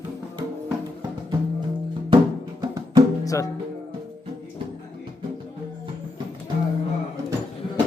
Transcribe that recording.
चल.